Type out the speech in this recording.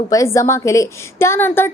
रुपये जमा केले. त्यानंतर.